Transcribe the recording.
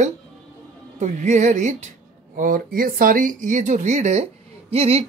तो ये है रीड, और ये सारी ये जो रीड है ये रीड।